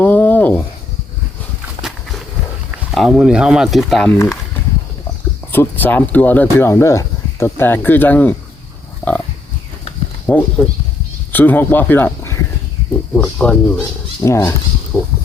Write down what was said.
เอามื้อนี้เฮามาติดตาม ชุดสามตัวเด้อพี่น้องเด้อ แต่แตกคือจัง 606 บ่พี่น้อง งวดก่อน 6